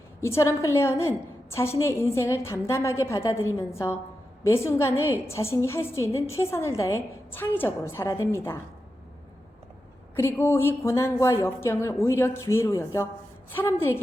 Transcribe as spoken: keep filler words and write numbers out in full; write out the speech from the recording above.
이처럼 클레어는 자신의 인생을 담담하게 받아들이면서 매 순간을 자신이 할 수 있는 최선을 다해 창의적으로 살아냅니다. 그리고 이 고난과 역경을 오히려 기회로 여겨 사람들에게